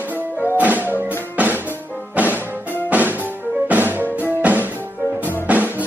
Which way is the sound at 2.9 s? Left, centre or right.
Right.